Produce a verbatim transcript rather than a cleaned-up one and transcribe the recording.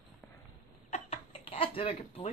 I did a complete.